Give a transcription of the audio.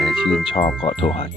ชื่นชอบก็โทรหา